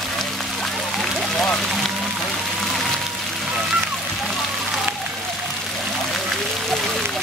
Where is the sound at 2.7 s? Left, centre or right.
Centre.